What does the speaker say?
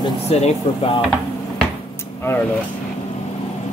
Been sitting for about, I don't know,